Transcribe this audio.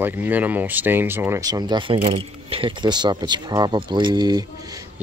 Like minimal stains on it, so I'm definitely going to pick this up. It's probably,